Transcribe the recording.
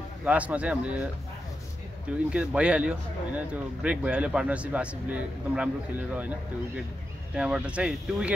लास्टमा चाहिँ हामीले त्यो इन्केस भइहाल्यो होइन, त्यो ब्रेक भइहाल्यो पार्टनरसिप। आसिफले एकदम राम्रो खेलेर होइन, त्यो विकेट त्यहाँबाट चाहिँ त्यो विकेट।